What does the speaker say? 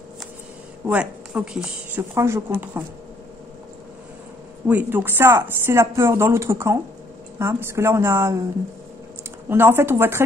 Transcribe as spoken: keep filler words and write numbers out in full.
Ouais, ok, je crois que je comprends. Oui, donc ça, c'est la peur dans l'autre camp. Hein, parce que là, on a, euh, on a en fait, on voit très